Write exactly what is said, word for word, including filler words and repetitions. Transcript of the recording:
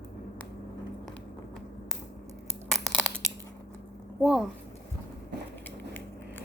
와.